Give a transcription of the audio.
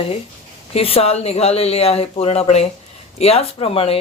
आहे. ही साल निघालेली आहे पूर्णपणे. याचप्रमाणे.